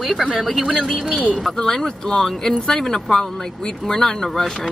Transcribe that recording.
Away from him, but he wouldn't leave me. The line was long, and it's not even a problem. Like, we're not in a rush or